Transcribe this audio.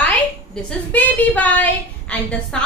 Y, this is baby Y, and the sound.